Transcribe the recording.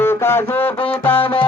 कासे पीतांबर।